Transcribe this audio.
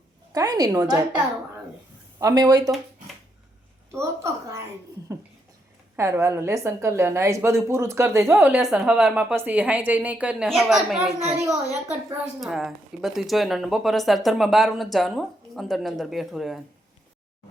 કાંઈ નહીં, નો જાય. કંટાળો આવે. અમે હોય તો? તો કાંઈ નહીં. સારું, હાલો, લેસન કરી લે અને આજ બધું પૂરું જ કરી દેજો હો લેસન. હવારમાં પછી હાઈ જઈ નહીં કરીને એક જ પ્રશ્ન હવારમાં નહીં થાય. રહ્યો, એક જ પ્રશ્ન. હા, એ બધું જોઈને અને બપોર અસાર ધર્મમાં બહાર નથી જવાનું હો. અંદર ને અંદર બેઠું રહેવાનું.